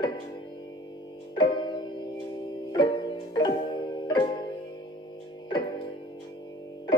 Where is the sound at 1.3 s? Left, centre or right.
Centre.